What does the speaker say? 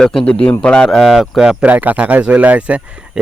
কিন্তু ডিম পাড়ার প্রায় কাছাকাছি চলে আসছে।